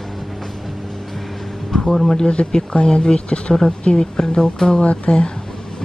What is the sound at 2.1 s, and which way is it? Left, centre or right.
Speech, left.